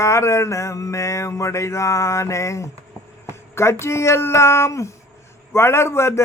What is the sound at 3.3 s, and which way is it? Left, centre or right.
Speech, left.